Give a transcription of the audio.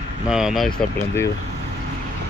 No, nadie está prendido.